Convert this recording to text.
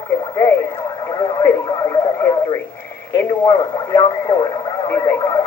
Day in the city's recent history. In New Orleans, Dion Floyd, News 8.